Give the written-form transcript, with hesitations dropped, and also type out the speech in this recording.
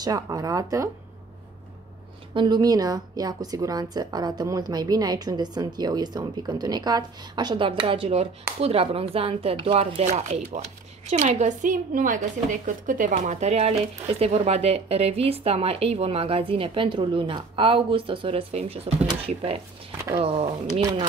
Așa arată. În lumină, ea cu siguranță arată mult mai bine. Aici unde sunt eu este un pic întunecat. Așadar, dragilor, pudra bronzantă doar de la Avon. Ce mai găsim? Nu mai găsim decât câteva materiale. Este vorba de revista My Avon Magazine pentru luna august. O să o răsfoim și o să o punem și pe minunat.